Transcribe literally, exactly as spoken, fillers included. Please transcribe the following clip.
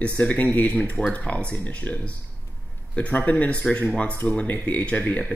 Is civic engagement towards policy initiatives. The Trump administration wants to eliminate the H I V epidemic.